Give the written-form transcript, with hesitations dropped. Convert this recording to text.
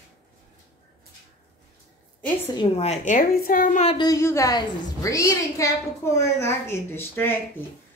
It seems like every time I do you guys is reading, Capricorns, I get distracted.